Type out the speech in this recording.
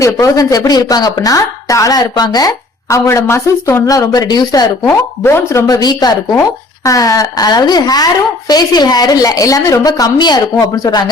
Persons எப்படி இருப்பாங்க அப்படின்னா டாலா இருப்பாங்க. அவங்களோட மசில்ஸ் டோன்லாம் ரொம்ப ரெடியூஸ்டா இருக்கும், போன்ஸ் ரொம்ப வீக்கா இருக்கும். அதாவது ஹேரும் ஃபேஷியல் ஹேர் எல்லாமே ரொம்ப கம்மியா இருக்கும் அப்படின்னு சொல்றாங்க.